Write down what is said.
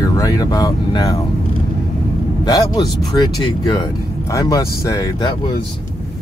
Right about now. That was pretty good. I must say, that was.